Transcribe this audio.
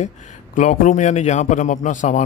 Clock room यानी जहाँ पर हम अपना सामान।